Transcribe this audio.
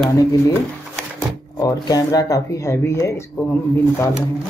लगाने के लिए। और कैमरा काफ़ी हैवी है, इसको हम भी निकाल रहे हैं।